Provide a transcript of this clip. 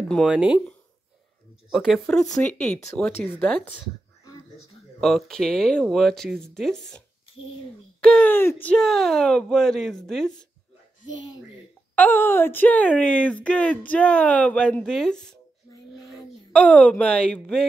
Good morning. Okay, fruits we eat. What is that? Okay, what is this? Kiwi. Good job. What is this? Jelly. Oh, cherries. Good job. And this? Banana. Oh, my baby.